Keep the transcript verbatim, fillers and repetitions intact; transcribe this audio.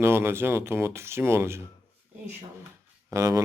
Ne olacaksın? Otomotivci mi olacaksın? İnşallah. Araba.